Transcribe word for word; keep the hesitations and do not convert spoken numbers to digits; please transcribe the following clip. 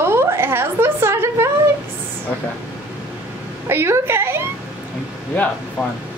Oh, it has no side effects. Okay. Are you okay? Yeah, I'm fine.